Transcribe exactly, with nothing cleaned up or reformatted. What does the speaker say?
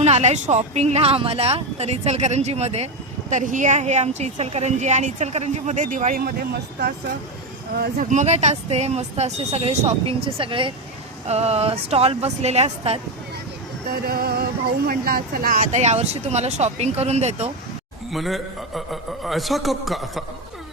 आलाय शॉपिंगला आम्हाला तर इचलकरंजीमध्ये. तर ही आहे आमची इचलकरंजी आणि इचलकरंजीमध्ये दिवाळीमध्ये मस्त असं अ, झगमगाट असते, मस्त असे सगळे शॉपिंगचे सगळे स्टॉल बसलेले असतात. तर अ, भाऊ म्हटला, चला आता यावर्षी तुम्हाला शॉपिंग करून देतो. मैंने अ- अ- अ- ऐसा कब कहा था?